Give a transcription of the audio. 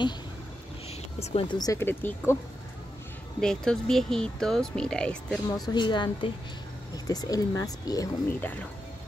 Les cuento un secretico de estos viejitos. Mira este hermoso gigante. Este es el más viejo, míralo.